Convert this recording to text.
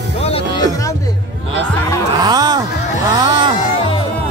No, la tuya es grande. Ah.